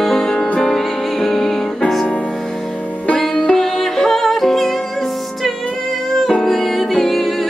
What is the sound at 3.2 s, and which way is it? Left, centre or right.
Music, left.